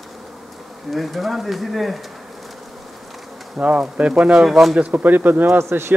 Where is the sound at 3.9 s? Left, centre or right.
Right.